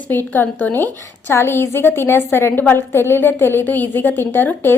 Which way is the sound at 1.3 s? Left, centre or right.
Left.